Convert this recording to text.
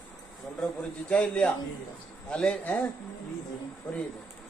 சொல்ற புரிஞ்சிச்சா இல்லையா? அலே புரியுது.